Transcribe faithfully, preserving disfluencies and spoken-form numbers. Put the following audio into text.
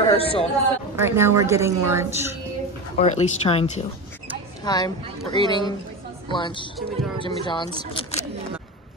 Rehearsal. Right now we're getting lunch, or at least trying to. Hi, we're eating lunch. Jimmy John's. Jimmy John's.